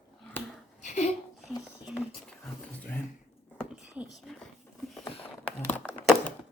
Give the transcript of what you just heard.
Ja. Krieg ich hin. Ja, kriegst du hin. Krieg ich noch.